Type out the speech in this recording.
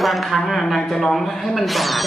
บางครั้งอ่ะนางจะร้องให้มันบาด